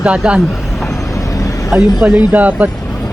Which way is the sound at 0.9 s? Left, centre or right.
Left.